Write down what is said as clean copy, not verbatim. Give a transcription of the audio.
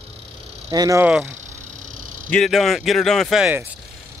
And get it done, get her done fast.